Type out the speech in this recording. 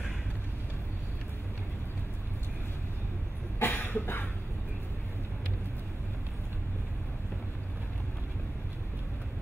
(no speech)